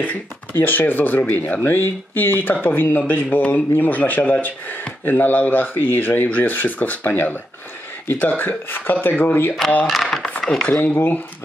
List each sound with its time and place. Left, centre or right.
0.0 s speech: left
9.8 s speech: centre
10.7 s speech: left